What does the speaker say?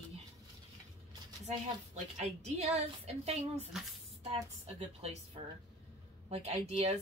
Because I have like ideas and things, and that's a good place for like ideas.